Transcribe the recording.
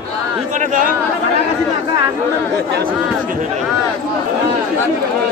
দুই করে দাও।